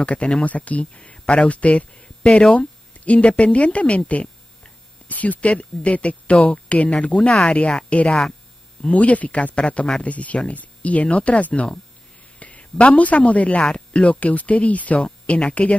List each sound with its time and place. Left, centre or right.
0.0 s speech: left
8.9 s speech: left